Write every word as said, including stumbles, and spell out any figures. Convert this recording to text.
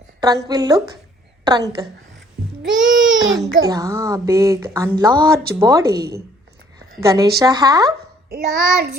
Trunk will look trunk. Big. Yeah, big and large body. Ganesha have Large.